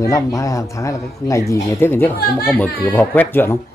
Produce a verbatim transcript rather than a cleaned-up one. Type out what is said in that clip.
Mười lăm hay hàng tháng hay là cái ngày gì, ngày Tết ngày nhất họ có, có mở cửa và họ quét dọn không?